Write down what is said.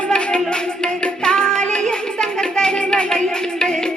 മകളുണ്ട്, താലിയും തങ്കത്തരിവളയുണ്ട്.